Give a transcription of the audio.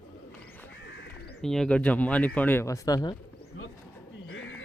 અહીંયા આગળ જમવાની પણ વ્યવસ્થા છે.